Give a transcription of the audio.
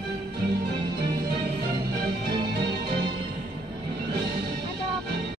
(no speech)